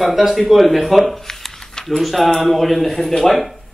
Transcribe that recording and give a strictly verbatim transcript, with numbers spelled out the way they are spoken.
Fantástico, el mejor, lo usa mogollón de gente guay.